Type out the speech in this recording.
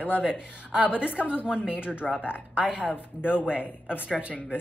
I love it. But this comes with one major drawback. I have no way of stretching this.